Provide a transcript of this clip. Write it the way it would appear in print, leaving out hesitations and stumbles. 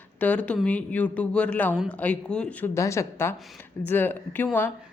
तर तुम्ही यूट्यूबवर लावून ऐकूसुद्धा शकता किंवा.